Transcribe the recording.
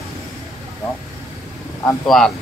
Đó. An toàn.